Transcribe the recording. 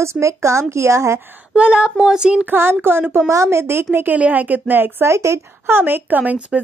में काम किया है। वेल, आप मोहसिन खान को अनुपमा में देखने के लिए हैं कितने एक्साइटेड, हमें कमेंट्स पे।